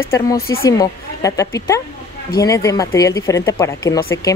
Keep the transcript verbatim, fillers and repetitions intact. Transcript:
Está hermosísimo. La tapita viene de material diferente para que no se queme.